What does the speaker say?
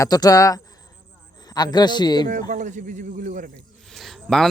এতটা আগ্রাসী বাংলাদেশি বিজিবি গুলি করে নাই।